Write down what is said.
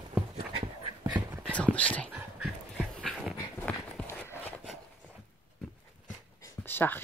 Tandersteen. Zacht.